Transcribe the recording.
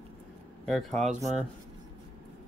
Eric Hosmer.